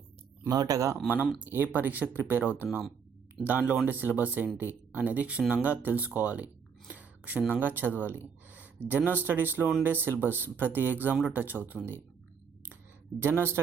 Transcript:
మొదటగా మనం ఏ పరీక్షకు ప్రిపేర్ అవుతున్నాం, దానిలో ఉండే సిలబస్ ఏంటి అనేది క్షుణ్ణంగా తెలుసుకోవాలి, క్షుణ్ణంగా చదవాలి. జనరల్ స్టడీస్లో ఉండే సిలబస్ ప్రతి ఎగ్జామ్లో టచ్ అవుతుంది. జనరల్.